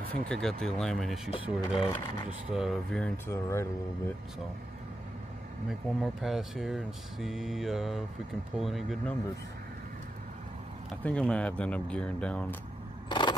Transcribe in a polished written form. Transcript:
I think I got the alignment issue sorted out. I'm just veering to the right a little bit, so make one more pass here and see if we can pull any good numbers. I think I'm gonna have to end up gearing down.